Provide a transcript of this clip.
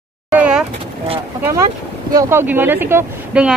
Ya. Oke, Man. Yuk, kok gimana sih kok dengan